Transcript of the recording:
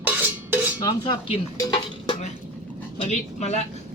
น้องชอบกิน เห็นไหม มะลิมาละ